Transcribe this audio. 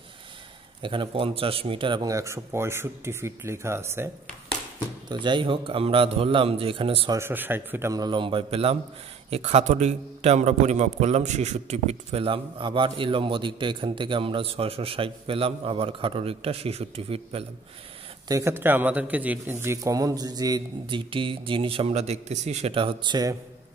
এখানে 50 মিটার এবং 165 ফিট লেখা আছে। তো যাই হোক, আমরা ধরলাম যে এখানে 660 ফিট আমরা লম্বায় পেলাম। এই খাটো দিকটা আমরা পরিমাপ করলাম, 66 ফিট পেলাম। আবার এই লম্বা দিকটা এখান থেকে আমরা 660 পেলাম, আবার খাটো দিকটা 66 ফিট পেলাম। তো এক্ষেত্রে আমাদেরকে যে কমন যে দুটি জিনিস আমরা দেখতেছি সেটা হচ্ছে